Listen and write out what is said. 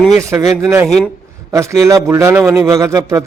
मानवी संवेदनाहीन असलेला बुलढाणा वन विभागाचा.